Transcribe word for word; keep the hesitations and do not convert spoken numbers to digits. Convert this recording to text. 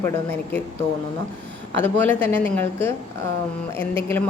ഇഷ്ടപ്പെടുമെന്ന് എനിക്ക് തോന്നുന്നു. അതുപോലെ തന്നെ നിങ്ങൾക്ക് എന്തെങ്കിലും.